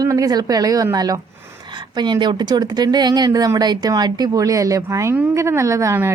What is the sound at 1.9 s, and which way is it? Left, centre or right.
Speech, right.